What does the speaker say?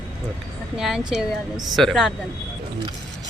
నాకు న్యాయం చేయాలి. సరే. ప్రార్థన.